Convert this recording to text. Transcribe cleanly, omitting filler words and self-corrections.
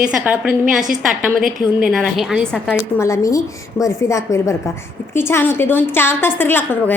ते सकाळपर्यंत मी अशीच ताटामध्ये ठेवून देणार आहे आणि सकाळी तुम्हाला मी ही बर्फी दाखवेल बरं का. इतकी छान होते, 2-4 तास तरी लागतात बघा.